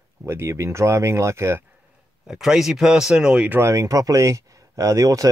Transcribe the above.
Whether you've been driving like a crazy person or you're driving properly, the auto